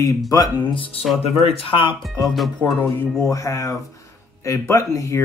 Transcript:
The buttons. So at the very top of the portal, you will have a button here.